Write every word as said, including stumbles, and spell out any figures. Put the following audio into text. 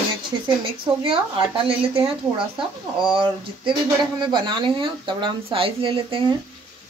ये अच्छे से मिक्स हो गया। आटा ले लेते हैं थोड़ा सा, और जितने भी बड़े हमें बनाने हैं उतना बड़ा हम साइज़ ले लेते हैं।